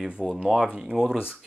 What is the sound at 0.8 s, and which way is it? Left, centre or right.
Speech, centre.